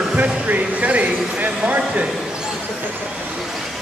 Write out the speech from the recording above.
Petrie, Ketty, and Marching.